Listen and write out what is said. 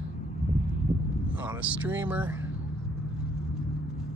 On a streamer.